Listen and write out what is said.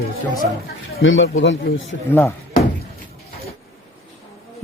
সমস্যা নেই। মেম্বার প্রধান কেউ এসছে? না।